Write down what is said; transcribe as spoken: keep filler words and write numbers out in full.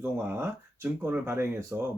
유동화 증권을 발행해서.